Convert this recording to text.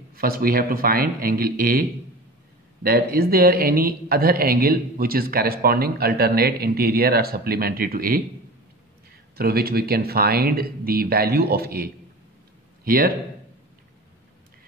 First we have to find angle A. That is there any other angle which is corresponding, alternate, interior or supplementary to A, through which we can find the value of A. Here